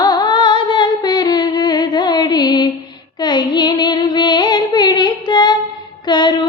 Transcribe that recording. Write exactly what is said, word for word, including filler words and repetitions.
காதல் பெருகுதடி. கையினில் வேல் பிடித்த கரு.